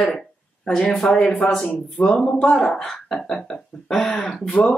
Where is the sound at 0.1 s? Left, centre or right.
Centre.